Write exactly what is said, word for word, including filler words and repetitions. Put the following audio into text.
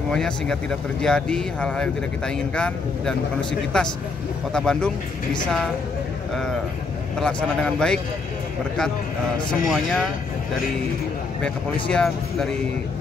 Semuanya sehingga tidak terjadi hal-hal yang tidak kita inginkan dan kondusivitas Kota Bandung bisa eh, terlaksana dengan baik berkat eh, semuanya dari pihak kepolisian, dari.